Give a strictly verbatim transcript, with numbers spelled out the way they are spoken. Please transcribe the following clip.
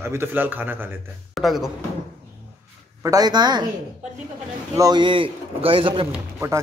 अभी तो फिलहाल खाना खा लेते हैं। पटाखे दो, पटाखे कहाँ हैं? लो ये गाइस अपने पटाखे।